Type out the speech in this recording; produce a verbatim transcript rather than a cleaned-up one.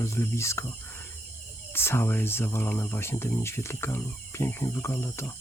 Rozlewisko. Całe jest zawalone właśnie tymi świetlikami. Pięknie wygląda to.